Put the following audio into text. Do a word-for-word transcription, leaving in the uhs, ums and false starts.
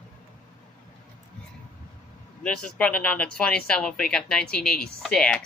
This is put on the twenty-seventh week of nineteen eighty-six.